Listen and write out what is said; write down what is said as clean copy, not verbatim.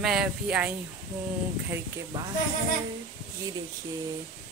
मैं अभी आई हूँ घर के बाहर, ये देखिए।